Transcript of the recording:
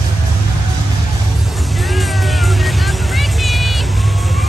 Go, there's Uncle Ricky.